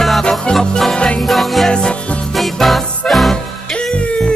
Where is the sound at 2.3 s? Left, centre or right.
Centre.